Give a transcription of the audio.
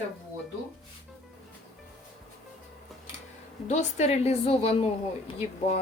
Воду. До стерилізованого.